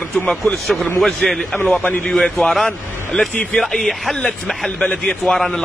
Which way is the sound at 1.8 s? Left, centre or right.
Left.